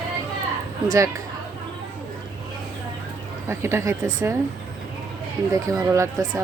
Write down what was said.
যাক, পাখিটা খাইতেছে, দেখে ভালো লাগতেছে।